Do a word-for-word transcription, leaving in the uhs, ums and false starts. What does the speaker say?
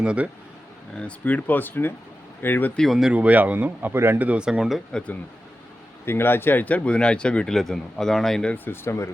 Speed പോസ്റ്റിന് എഴുപത്തി ഒന്ന് രൂപയാകുന്നു. അപ്പോൾ രണ്ട് ദിവസം കൊണ്ട് എത്തുന്നു. തിങ്കളാഴ്ച അയച്ചാൽ ബുധനാഴ്ച വീട്ടിലെത്തുന്നു. അതാണ് അതിന്റെ സിസ്റ്റം വരുന്നത്.